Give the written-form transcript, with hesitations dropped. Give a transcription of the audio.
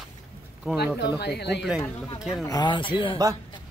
Con los que cumplen, los que quieren. Ah, sí. Va.